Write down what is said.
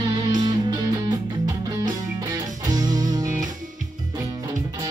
(no speech)